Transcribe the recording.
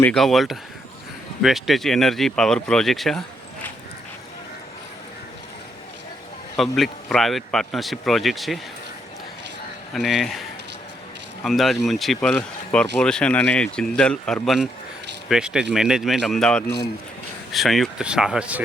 Megawatt wastage energy power project છે. Public private partnership project છે અને અમદાવાદ મ્યુનિસિપલ કોર્પોરેશન અને જિંદલ urban wastage management અમદાવાદનું સંયુક્ત સાહસ છે.